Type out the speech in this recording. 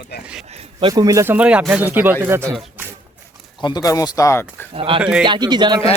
ভাই, কুমিল্লা সম্পর্কে আপনি আসলে কি বলতে চাচ্ছেন? খন্দকার মোস্তাক। আর কি কি জানেন?